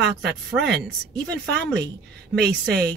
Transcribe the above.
Fact that friends, even family, may say,